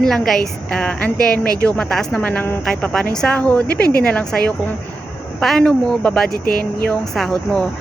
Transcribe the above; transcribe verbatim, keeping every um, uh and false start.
Yun lang guys. Uh, and then medyo mataas naman ng kahit papaano yung sahod. Depende na lang sa'yo kung paano mo babudgetin yung sahod mo.